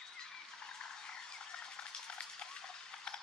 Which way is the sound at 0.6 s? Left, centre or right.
Centre.